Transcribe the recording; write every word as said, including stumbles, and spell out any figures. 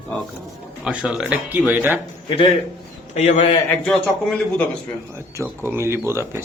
ওকে, মাশাআল্লাহ। এটা কি ভাই এটা? এটা এই আবার এক জোড়া চকোমিলি বুদাপেস্ট। চকো মিলি বোদা।